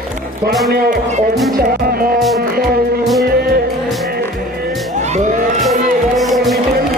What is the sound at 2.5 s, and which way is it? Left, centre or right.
Music, right.